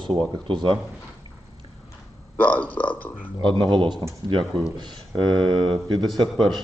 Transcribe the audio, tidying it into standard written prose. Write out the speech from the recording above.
Голосувати. Хто за? За теж. Одноголосно. Дякую. 51.